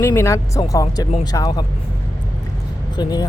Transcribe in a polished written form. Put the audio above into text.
นี่มีนัดส่งของ7 โมงเช้าครับ คืนนี้